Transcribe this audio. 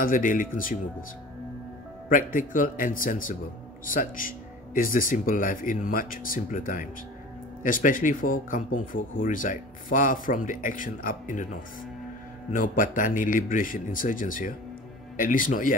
Other daily consumables. Practical and sensible. Such is the simple life in much simpler times, especially for kampong folk who reside far from the action up in the north. No Patani liberation insurgents here, at least not yet.